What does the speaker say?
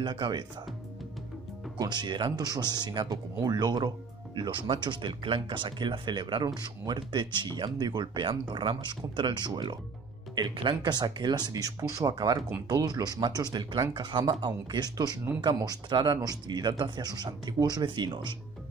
La cabeza. Considerando su asesinato como un logro, los machos del clan Kasakela celebraron su muerte chillando y golpeando ramas contra el suelo. El clan Kasakela se dispuso a acabar con todos los machos del clan Kahama, aunque estos nunca mostraran hostilidad hacia sus antiguos vecinos.